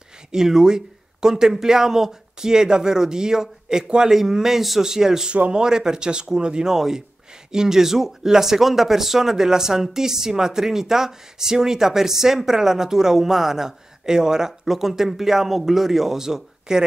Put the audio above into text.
In Lui contempliamo chi è davvero Dio e quale immenso sia il suo amore per ciascuno di noi. In Gesù, la seconda persona della Santissima Trinità si è unita per sempre alla natura umana e ora lo contempliamo glorioso che